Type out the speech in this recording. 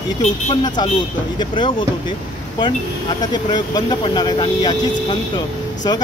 इथे उत्पन्न चालू होतं, इथे प्रयोग होत होते, पण आता ते प्रयोग बंद पडणार आहेत आणि याचीच खंत सहकार.